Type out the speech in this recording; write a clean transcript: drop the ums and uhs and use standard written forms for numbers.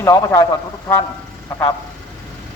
น้องประชาชนทุกๆท่านนะครับ